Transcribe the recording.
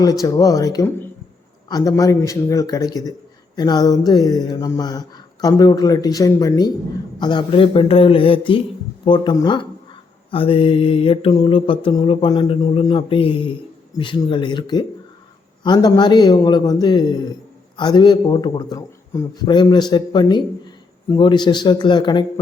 லட்ச ரூபா வரைக்கும் அந்த மாதிரி மிஷின்கள் கிடைக்கிது. ஏன்னா அது வந்து நம்ம கம்ப்யூட்டரில் டிசைன் பண்ணி அதை அப்படியே பென்ட்ரைவில் ஏற்றி போட்டோம்னா அது 8 நூல், 10 நூல், 12 நூலுன்னு அப்படி மிஷின்கள் இருக்குது. அந்த மாதிரி உங்களுக்கு வந்து அதுவே போட்டு கொடுத்துரும். நம்ம ஃப்ரேமில் செட் பண்ணி இங்கோடி சிஸ்டத்தில் கனெக்ட்.